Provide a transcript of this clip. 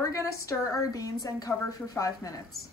We're going to stir our beans and cover for 5 minutes.